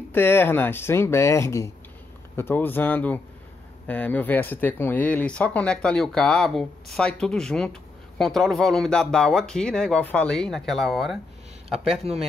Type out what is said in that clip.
Interna, Strinberg. Eu estou usando meu VST com ele. Só conecta ali o cabo, sai tudo junto. Controla o volume da DAW aqui, né? Igual eu falei naquela hora. Aperta no